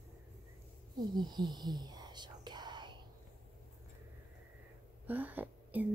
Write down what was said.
Yes, okay. But in